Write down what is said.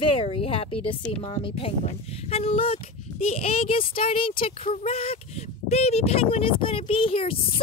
Very happy to see Mommy Penguin. And look, the egg is starting to crack. Baby Penguin is going to be here.